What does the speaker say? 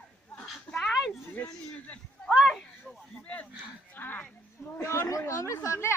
Guys. ओइ। अमृत सरले।